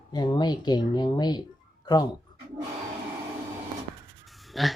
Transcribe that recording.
ยังไม่เก่งยังไม่คล่อง อ่ะ